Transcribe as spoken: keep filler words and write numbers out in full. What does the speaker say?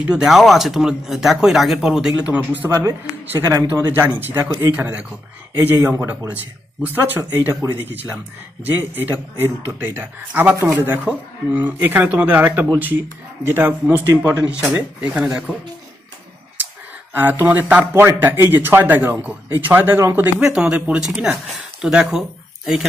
Video দেওয়াও আছে, তোমরা দেখো, এর আগের পর্ব দেখলে তোমরা বুঝতে পারবে, সেখানে আমি তোমাদের জানিয়েছি। দেখো এইখানে দেখো, এই যে এই অঙ্কটা পড়েছে, বুঝতে পারছো? এইটা করে দেখিয়েছিলাম যে এটা এর উত্তরটা এটা। আবার তোমাদের দেখো এখানে তোমাদের আরেকটা বলছি যেটা মোস্ট ইম্পর্টেন্ট হিসাবে, এখানে দেখো তোমাদের তারপরেরটা এই যে ছয় দাগের অঙ্ক, এই ছয় দাগের অঙ্ক দেখবে তোমাদের পড়েছে কিনা। তো দেখো এইখানে।